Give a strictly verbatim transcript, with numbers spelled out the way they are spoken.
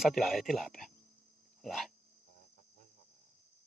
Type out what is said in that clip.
Essa tilápia, é tilápia. Olha lá.